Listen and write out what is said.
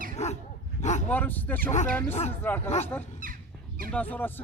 Umarım siz de çok beğenmişsinizdir arkadaşlar. Bundan sonra sık